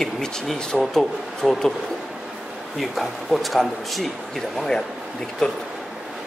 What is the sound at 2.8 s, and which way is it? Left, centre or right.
A man's voice, centre.